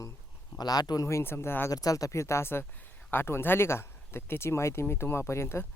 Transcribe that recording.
मला आठवण होईन समजा, अगर चालता फिरता असं आठवण झाली का, तर त्याची माहिती मी तुम्हापर्यंत.